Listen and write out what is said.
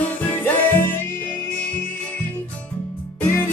Day.